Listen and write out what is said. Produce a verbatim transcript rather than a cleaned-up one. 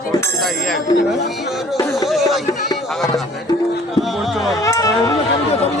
ইয়ে।